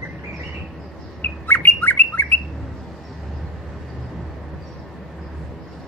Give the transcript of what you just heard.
(no speech)